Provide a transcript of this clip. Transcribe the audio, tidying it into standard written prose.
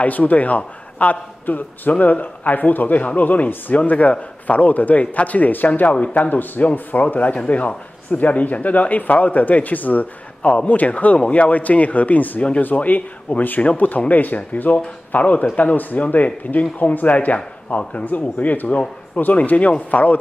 癌素对哈啊，就使用那个癌伏妥对哈。如果说你使用这个法洛德对，它其实也相较于单独使用法洛德来讲对哈是比较理想。这叫法洛德对，其实哦，目前荷尔蒙药会建议合并使用，就是说，我们选用不同类型，比如说法洛德单独使用对平均控制来讲，哦，可能是5个月左右。如果说你今天用法洛